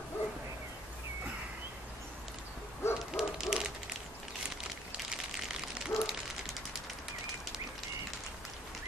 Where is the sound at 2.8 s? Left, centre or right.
Left.